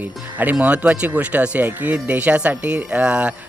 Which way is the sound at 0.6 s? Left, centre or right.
Centre.